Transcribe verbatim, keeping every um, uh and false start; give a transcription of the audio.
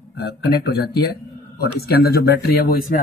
Connect हो जाती है और इसके अंदर जो बैटरी है वो इसमें।